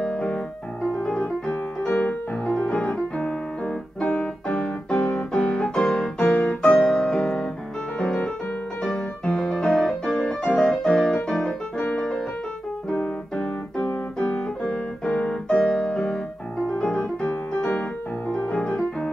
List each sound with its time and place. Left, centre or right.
0.0 s piano: centre
1.9 s piano: left
4.0 s keyboard: left
4.6 s piano: centre
6.1 s music: left
6.6 s music: centre
8.0 s piano: centre
9.4 s music: centre
10.7 s piano: centre
11.2 s music: centre
12.9 s music: centre
15.4 s piano: centre